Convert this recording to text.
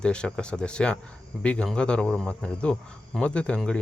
ನಿರ್ದೇಶಕ ಸದಸ್ಯ ಬಿ. ಗಂಗಾಧರ್ ಅವರು ಮಾತನಾಡಿದ್ದು, ಮದ್ಯದ ಅಂಗಡಿ.